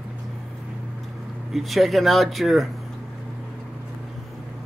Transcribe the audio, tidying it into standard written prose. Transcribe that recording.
You checking out your